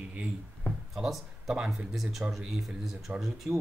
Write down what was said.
خلاص. طبعا في ال discharge إيه؟ في ال discharge tube.